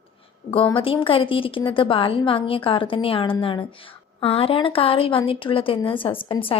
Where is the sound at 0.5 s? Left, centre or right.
Centre.